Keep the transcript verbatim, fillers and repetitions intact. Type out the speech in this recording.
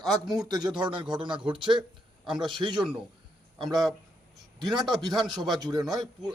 আগ মুহূর্তে যে ধরনের ঘটনা ঘটছে, আমরা সেই জন্য আমরা দিনহাটা বিধানসভা জুড়ে নয়।